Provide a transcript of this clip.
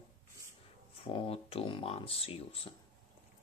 for 2 months use.